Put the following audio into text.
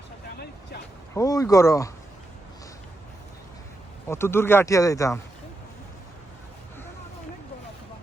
ওই গরো অত দূর আটিয়া যাইতাম।